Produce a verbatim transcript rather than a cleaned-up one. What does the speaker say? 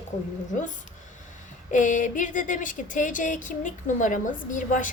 Koyuyoruz. Ee, bir de demiş ki T C kimlik numaramız bir başka.